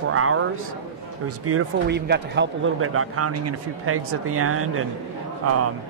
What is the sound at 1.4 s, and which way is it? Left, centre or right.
A man's voice, right.